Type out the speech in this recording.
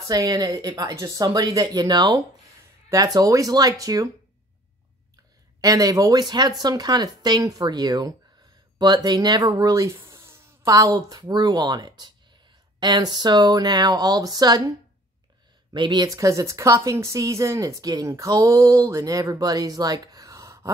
Saying just somebody that you know that's always liked you, and they've always had some kind of thing for you, but they never really followed through on it. And so now all of a sudden, maybe it's because it's cuffing season, it's getting cold, and everybody's like,